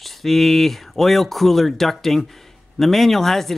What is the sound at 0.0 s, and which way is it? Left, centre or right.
Speech, centre.